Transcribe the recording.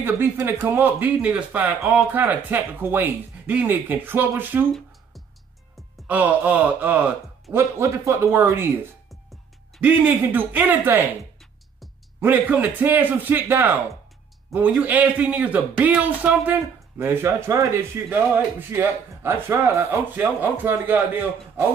Nigga be finna come up, these niggas find all kind of technical ways. These niggas can troubleshoot. What the fuck the word is? These niggas can do anything when it come to tearing some shit down. But when you ask these niggas to build something, man, shit, I tried that shit, dog. Shit, I tried. I'm trying to goddamn. I